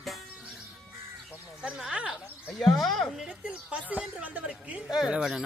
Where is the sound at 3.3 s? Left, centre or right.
Right.